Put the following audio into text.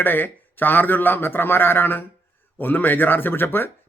ചാർജുള്ള മെത്രാന്മാരാരാണ്? ഒന്ന് major arch bishop,